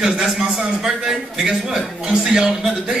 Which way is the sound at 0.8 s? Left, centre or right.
Centre.